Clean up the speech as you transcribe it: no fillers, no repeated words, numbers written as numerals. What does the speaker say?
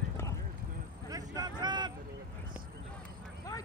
Next stop, Rob.